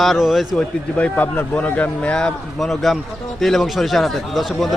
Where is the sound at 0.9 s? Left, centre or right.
Centre.